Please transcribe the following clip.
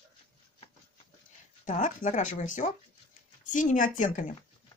Так, закрашиваем все синими оттенками.